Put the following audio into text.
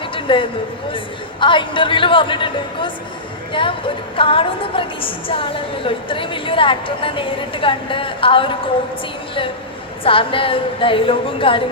പറഞ്ഞിട്ടുണ്ടായിരുന്നു, because ആ ഇന്റർവ്യൂവിൽ പറഞ്ഞിട്ടുണ്ട്, because ഞാൻ ഒരു കാണുമെന്ന് പ്രതീക്ഷിച്ച ആളല്ലല്ലോ ഇത്രയും വലിയൊരു ആക്ടറിനെ നേരിട്ട് കണ്ട് ആ ഒരു കോർട്ട് സീനിൽ സാറിന്റെ ഡയലോഗും കാര്യങ്ങളും.